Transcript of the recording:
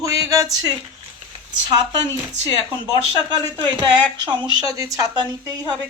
হয়ে গেছে, ছাতা নিচ্ছে এখন। বর্ষাকালে তো এটা এক সমস্যা যে ছাতা নিতেই হবে।